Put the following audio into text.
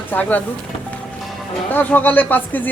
ছাগড়া দুধ। তা সকালে 5 কেজি।